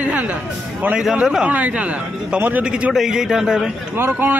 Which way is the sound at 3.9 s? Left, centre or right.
Right.